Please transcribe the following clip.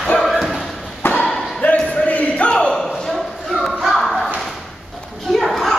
Next, ready, go! Jump,